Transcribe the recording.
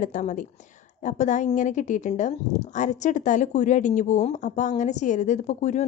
എടുത്താൽ മതി. അപ്പോൾ ഇതാ ഇങ്ങനെ കിട്ടിയിട്ടുണ്ട്. അരച്ചെടുത്താൽ കുരു അടിഞ്ഞു പോവും. അപ്പോൾ അങ്ങനെ ചെയ്യരുത്. ഇതിപ്പോൾ കുരു.